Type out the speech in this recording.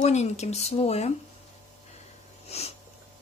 Тоненьким слоем.